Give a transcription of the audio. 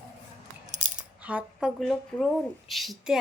হাত পাগুলো পুরো শীতে।